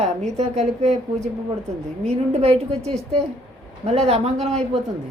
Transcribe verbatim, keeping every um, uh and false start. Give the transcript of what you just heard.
మీతో కలిపే పూజింపబడుతుంది. మీ నుండి బయటకు వచ్చేస్తే మళ్ళీ అది అమంగళం అయిపోతుంది.